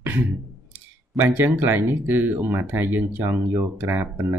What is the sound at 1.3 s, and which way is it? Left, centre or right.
Speech, right.